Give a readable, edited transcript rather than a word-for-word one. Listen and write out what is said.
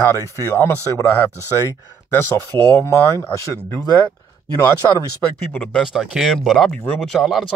How they feel. I'm going to say what I have to say. That's a flaw of mine. I shouldn't do that. You know, I try to respect people the best I can, but I'll be real with y'all. A lot of times